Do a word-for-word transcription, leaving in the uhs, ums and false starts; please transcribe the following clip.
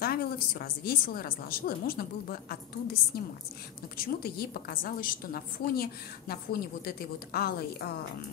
Все развесила, разложила, и можно было бы оттуда снимать. Но почему-то ей показалось, что на фоне, на фоне вот этой вот алой э,